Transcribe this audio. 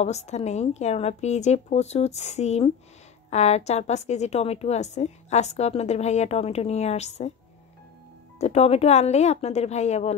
অবস্থা নেই, কেননা ফ্রিজে প্রচুর সিম আর 4-5 কেজি টমেটো আছে। আজকেও আপনাদের ভাইয়া টমেটো নিয়ে আসছে। তো টমেটো আনলেই আপনাদের ভাইয়া বলে।